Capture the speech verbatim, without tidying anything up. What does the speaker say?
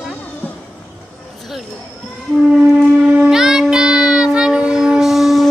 Tata.